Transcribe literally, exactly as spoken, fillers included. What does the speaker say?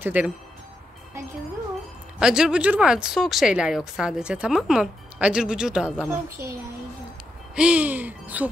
Edelim. Acır yok. Acır bucur vardı. Soğuk şeyler yok sadece, tamam mı? Acır bucur da az ama. Soğuk şeyler yiyeceğim. Soğuk.